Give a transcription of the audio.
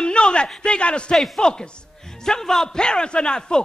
Know that they got to stay focused. Some of our parents are not focused.